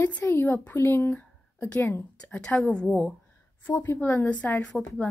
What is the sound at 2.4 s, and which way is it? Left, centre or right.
Speech, centre.